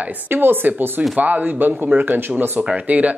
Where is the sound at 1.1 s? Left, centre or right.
Right.